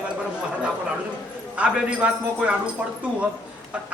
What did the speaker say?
બરાબર, હું મારા લાડુ છું. આ બેની વાતમાં કોઈ આડું પડતું હોય.